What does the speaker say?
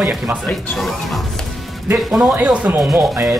焼きます。はい、消毒します。で、このエオスモンも、